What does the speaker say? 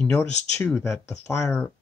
He noticed, too, that the fire